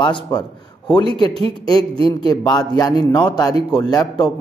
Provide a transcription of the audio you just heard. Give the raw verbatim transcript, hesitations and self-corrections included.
पर होली के ठीक एक दिन के बाद यानी नौ तारीख को लैपटॉप।